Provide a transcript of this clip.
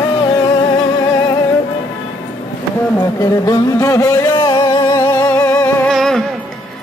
লোকের বন্ধু হইয়া।